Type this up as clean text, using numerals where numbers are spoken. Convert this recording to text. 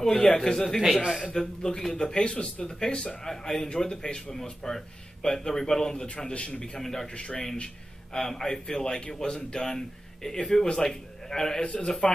Well, yeah, because the thing is, looking at the pace was the pace. I enjoyed the pace for the most part, but the rebuttal into the transition to becoming Doctor Strange, I feel like it wasn't done. If it was like, it's a fine.